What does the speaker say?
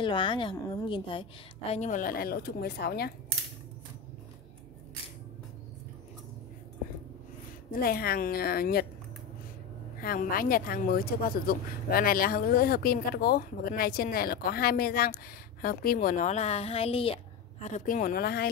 Lóa nhỉ, mọi người không nhìn thấy. Đây, nhưng mà loại này lỗ trục 16 nhá. Cái này hàng Nhật, hàng bãi Nhật, hàng mới chưa qua sử dụng. Loại này là lưỡi hợp kim cắt gỗ. Và cái này trên này là có 20 răng. Hợp kim của nó là 2 ly ạ. Hạt hợp kim của nó là 2.